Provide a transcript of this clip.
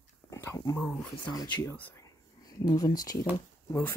Don't move. It's not a Cheeto thing. Moving's Cheeto. Move.